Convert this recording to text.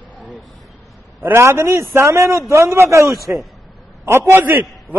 રાગની સામેનું દ્વંદ્વ કયું છે? ઓપોઝિટ.